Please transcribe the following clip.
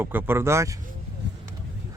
Коробка передач.